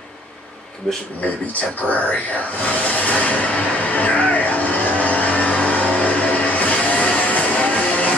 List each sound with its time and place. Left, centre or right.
0.8 s speech: left
1.5 s speech: left
2.9 s music: left